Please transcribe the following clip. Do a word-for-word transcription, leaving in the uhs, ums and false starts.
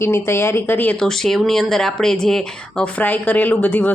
ની તૈયારી કરીએ તો સેવની અંદર આપણે જે ફ્રાય કરેલું બધી.